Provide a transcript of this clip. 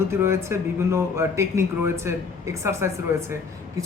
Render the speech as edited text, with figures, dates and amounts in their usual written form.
রয়েছে, বিভিন্ন টেকনিক রয়েছে, এক্সারসাইজ রয়েছে। কিছু।